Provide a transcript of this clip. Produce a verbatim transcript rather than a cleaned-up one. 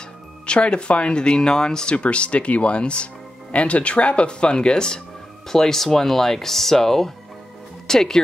Try to find the non-super sticky ones. And to trap a fungus, place one like so. Take your